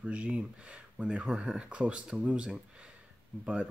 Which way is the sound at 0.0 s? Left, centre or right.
Centre.